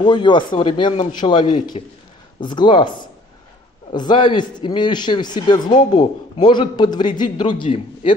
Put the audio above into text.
Любовью о современном человеке. Сглаз. Зависть, имеющая в себе злобу, может подвредить другим.